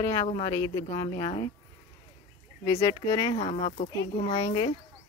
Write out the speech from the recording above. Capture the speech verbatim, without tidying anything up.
आप हमारे इधर गांव में आए, विज़िट करें, हम आपको खूब घुमाएंगे।